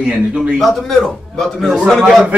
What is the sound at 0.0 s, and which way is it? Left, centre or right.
Speech, centre.